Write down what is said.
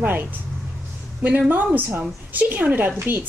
Right. When their mom was home, she counted out the beats.